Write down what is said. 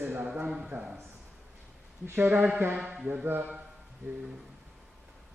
Şeylerden bir tanesi. İş ararken ya da